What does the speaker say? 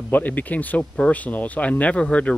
But it became so personal. So I never heard the